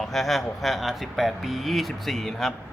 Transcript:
25565 R18 ปี 24 นะครับ